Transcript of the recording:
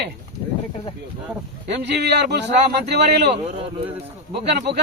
ఎంజీవీఆర్ bulls మంత్రివర్యులు బుగ్గన.